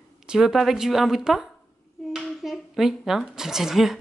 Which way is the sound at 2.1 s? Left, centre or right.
Centre.